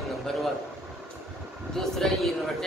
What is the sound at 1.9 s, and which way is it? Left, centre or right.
Speech, centre.